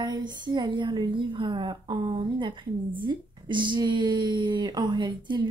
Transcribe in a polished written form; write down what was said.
J'ai réussi à lire le livre en une après-midi. J'ai en réalité lu